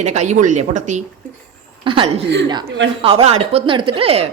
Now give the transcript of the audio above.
എന്നെ കൈ പൊള്ളില്ലേ പൊട്ടത്തി? അല്ല, അവൾ അടുപ്പത്തുനിന്ന് എടുത്തിട്ട്.